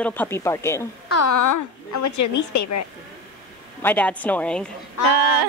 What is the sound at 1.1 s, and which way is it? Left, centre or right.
Speech, left.